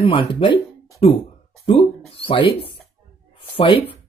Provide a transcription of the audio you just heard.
Multiply 2, 2 5 5।